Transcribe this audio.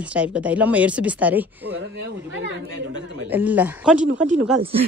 टाइपको दाइ। ल म हेर्छु बिस्तारै। ल continue continue girls.